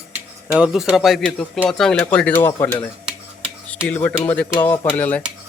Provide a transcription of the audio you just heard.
त्यावर दुसरा पाईप येतो. क्लॉ चांगल्या क्वालिटीचा वापरलेला आहे. स्टील बटनमध्ये क्लॉ वापरलेला आहे.